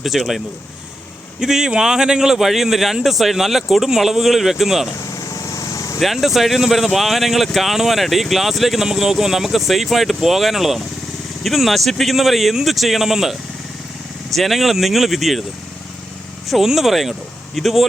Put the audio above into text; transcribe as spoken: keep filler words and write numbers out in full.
പൊട്ടിച്ച് കളയുന്നത്. ഇത് ഈ വാഹനങ്ങൾ വഴിയുന്ന രണ്ട് സൈഡ് നല്ല കൊടും വളവുകളിൽ വെക്കുന്നതാണ്. രണ്ട് സൈഡിൽ നിന്നും വരുന്ന വാഹനങ്ങൾ കാണുവാനായിട്ട് ഈ ഗ്ലാസ്സിലേക്ക് നമുക്ക് നോക്കുമ്പോൾ നമുക്ക് സേഫായിട്ട് പോകാനുള്ളതാണ്. ഇത് നശിപ്പിക്കുന്നവരെ എന്ത് ചെയ്യണമെന്ന് ജനങ്ങൾ നിങ്ങൾ വിധി എഴുതും. പക്ഷെ ഒന്ന് പറയാം കേട്ടോ, ഇതുപോലെ.